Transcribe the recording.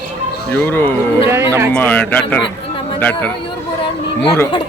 ಇವರು ನಮ್ಮ ಡಾಕ್ಟರ್ ಮೂರು.